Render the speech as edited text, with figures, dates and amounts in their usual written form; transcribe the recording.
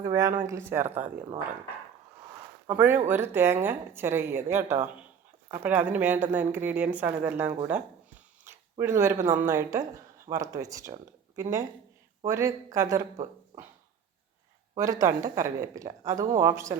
വേണമെങ്കിൽ ചേർത്താൽ മതി എന്ന് പറഞ്ഞു. അപ്പോൾ ഒരു തേങ്ങ ചിരകിയത് കേട്ടോ. അപ്പോഴതിന് വേണ്ടുന്ന ഇൻഗ്രീഡിയൻസാണ് ഇതെല്ലാം കൂടെ. ഉഴുന്ന് പരിപ്പ് നന്നായിട്ട് വറുത്ത് വെച്ചിട്ടുണ്ട്. പിന്നെ ഒരു കതിർപ്പ്, ഒരു തണ്ട് കറിവേപ്പില, അതും ഓപ്ഷൻ.